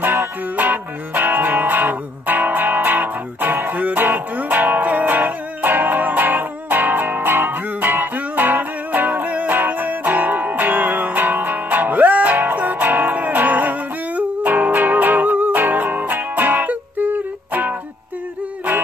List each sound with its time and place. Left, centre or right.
0.0 s music: right